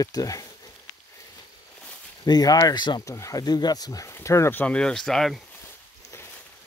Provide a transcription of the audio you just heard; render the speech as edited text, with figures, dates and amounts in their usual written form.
Get to knee high or something. I do got some turnips on the other side.